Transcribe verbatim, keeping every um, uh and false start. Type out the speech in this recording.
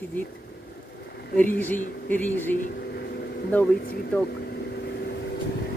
Сидит. Рыжий, рыжий, новый цветок.